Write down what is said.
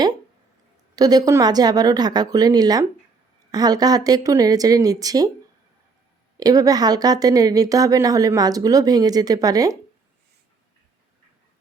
তো দেখুন, মাঝে আবারও ঢাকা খুলে নিলাম। হালকা হাতে একটু নেড়েচেড়ে নিচ্ছি। এভাবে হালকা হাতে নেড়ে নিতে হবে, না হলে মাছগুলো ভেঙে যেতে পারে।